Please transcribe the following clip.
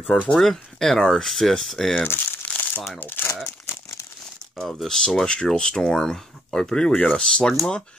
Card for you. And our fifth and final pack of this Celestial Storm opening. We got a Slugma,